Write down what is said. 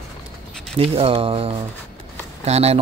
នេះការណែ